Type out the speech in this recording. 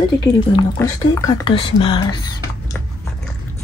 できる分残してカットします。